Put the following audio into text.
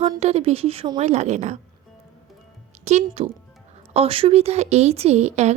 ঘন্টার বেশি সময় লাগে না। কিন্তু অসুবিধা এই যে এক।